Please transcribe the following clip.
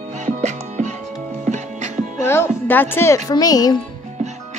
Well, that's it for me.